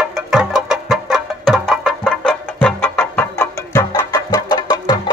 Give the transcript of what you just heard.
(no speech)